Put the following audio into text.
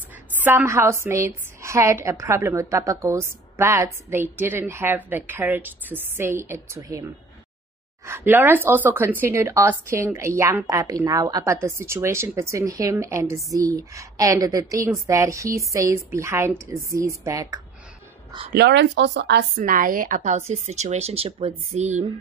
Some housemates had a problem with Papa Ghost, but they didn't have the courage to say it to him. Lawrence also continued asking young Papi now about the situation between him and Z and the things that he says behind Z's back. Lawrence also asked Naye about his situationship with Z.